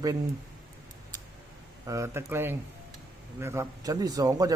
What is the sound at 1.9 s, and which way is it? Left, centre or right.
Speech, centre.